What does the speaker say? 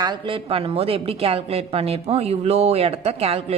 Calculate பண்ணும்போது எப்படி calculate பண்ணியிருப்போம்? இவ்வளோ இடத்த கால்குலேட்.